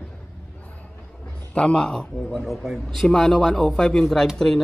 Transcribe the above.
Tama, oh. Oh, 105. Shimano 105 yung drivetrain.